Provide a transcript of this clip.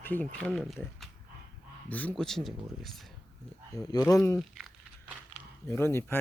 피긴 피었는데 무슨 꽃인지 모르겠어요. 요런 이파리.